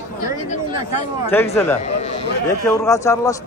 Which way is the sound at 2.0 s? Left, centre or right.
Centre.